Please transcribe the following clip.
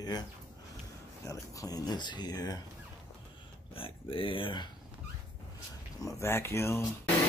Here. Gotta clean this here. Back there. My vacuum.